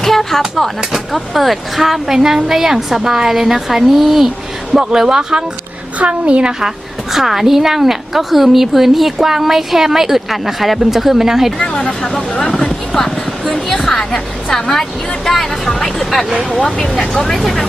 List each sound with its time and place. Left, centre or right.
0.0 s a sound: centre
0.9 s a woman's voice: centre
4.7 s speech: centre
6.0 s speech: right
6.6 s a woman's voice: centre
11.6 s speech: left; by 17.7 s centre